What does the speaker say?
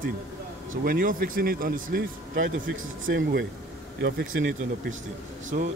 So when you're fixing it on the sleeve, try to fix it the same way you're fixing it on the piston. So